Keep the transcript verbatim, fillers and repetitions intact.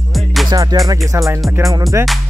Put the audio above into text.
Gesa hatiarna gesa line nakirang onode.